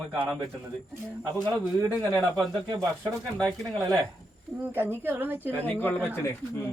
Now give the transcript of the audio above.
കാണാൻ പറ്റുന്നത്. അപ്പൊ നിങ്ങളെ വീട് ഇങ്ങനെയാണ്. അപ്പൊ എന്തൊക്കെ ഭക്ഷണമൊക്കെ ഉണ്ടാക്കി നിങ്ങളല്ലേ? കഞ്ഞിക്ക് വെള്ളം വെച്ചു. കഞ്ഞിക്ക് വെള്ളം വെച്ചില്ലേ?